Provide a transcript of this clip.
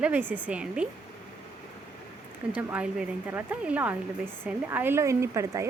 వేసేసేయండి. కొంచెం ఆయిల్ వేడైన తర్వాత ఇలా ఆయిల్లో వేసేసేయండి. ఆయిల్లో ఎన్ని పడతాయో.